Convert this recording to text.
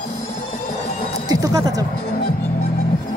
TikTok'a atacağım.